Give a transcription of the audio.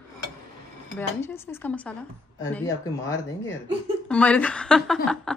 बिरयानी जैसे इसका मसाला। अरबी आपके मार देंगे अरबी। मर्द।